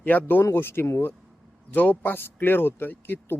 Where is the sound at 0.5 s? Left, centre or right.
Left.